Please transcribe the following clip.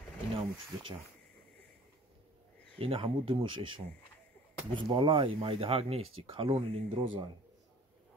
Ина ҳаму чӯҷача. Ина ҳаму думуш эшон. Бузбалай майдаҳак нести, калони линдрозай.